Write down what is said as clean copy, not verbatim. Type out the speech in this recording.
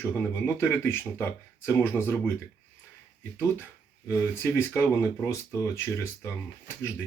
Не буде. Ну, теоретично так, це можна зробити. І тут ці війська, вони просто через там тиждень.